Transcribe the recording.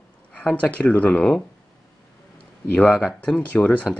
한자 키를 누른 후 이와 같은 기호를 선택.